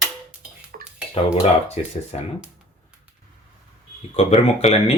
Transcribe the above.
Stove కూడా of చేసేసాను. ఈ కొబ్బరి ముక్కలన్నీ